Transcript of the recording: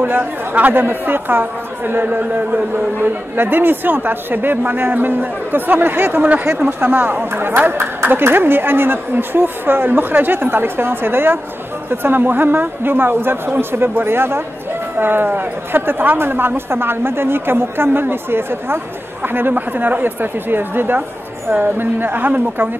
عدم الثقة، la démission تاع الشباب معناها من que ce soit من حياتهم ولا حياة المجتمع en général. Donc يهمني اني نشوف المخرجات نتاع l'expérience هذيا، تتسمى مهمة. اليوم وزارة شؤون الشباب والرياضة تحب تتعامل مع المجتمع المدني كمكمل لسياستها. إحنا اليوم حطينا رؤية استراتيجية جديدة، من اهم المكونات.